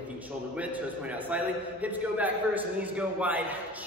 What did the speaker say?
Feet shoulder width, toes point out slightly. Hips go back first, knees go wide.